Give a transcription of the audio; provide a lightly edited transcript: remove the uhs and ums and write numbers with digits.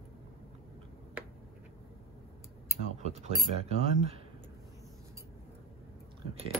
Now I'll put the plate back on. Okay,